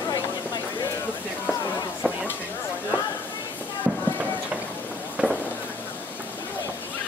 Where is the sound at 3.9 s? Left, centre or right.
Centre.